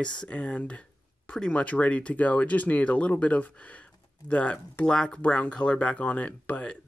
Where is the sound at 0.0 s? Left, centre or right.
Centre.